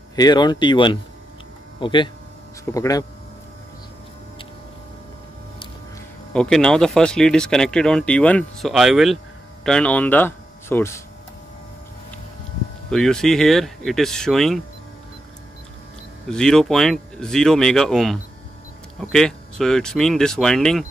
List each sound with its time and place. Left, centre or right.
0.1 s speech: centre
6.3 s speech: centre
12.9 s speech: centre
16.3 s speech: centre